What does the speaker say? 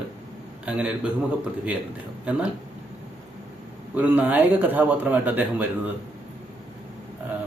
അങ്ങനെ ഒരു ബഹുമുഖ പ്രതിഭയായിരുന്നു അദ്ദേഹം. എന്നാൽ ഒരു നായക കഥാപാത്രമായിട്ട് അദ്ദേഹം വരുന്നത്.